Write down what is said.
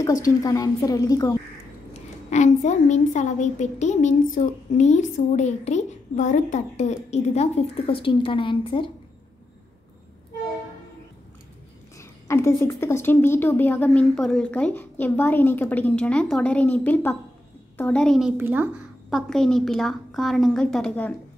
கொஸ்டினுக்கான answer எழுதிக்கோங்க. Answer மின் சலவை பெட்டி, நீர் சூடேற்றி, வறுத்தட்டு. இதுதான் ஃபிஃப்த் கொஸ்டினுக்கான ஆன்சர். அடுத்து சிக்ஸ்த் கொஸ்டின், வீட்டு உபயோக மின் பொருட்கள் எவ்வாறு இணைக்கப்படுகின்றன? தொடர் இணைப்பிலா, பக்க இணைப்பிலா? காரணங்கள் தருக.